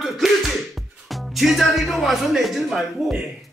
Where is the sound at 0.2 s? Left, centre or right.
Centre.